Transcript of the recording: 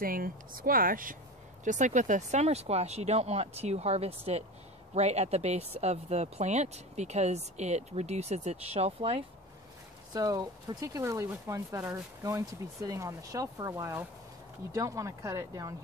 Squash, just like with a summer squash, you don't want to harvest it right at the base of the plant because it reduces its shelf life. So particularly with ones that are going to be sitting on the shelf for a while, you don't want to cut it down.